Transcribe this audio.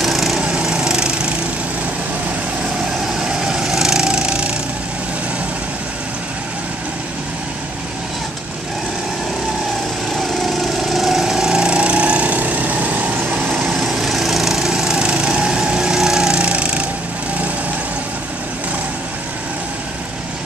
(no speech)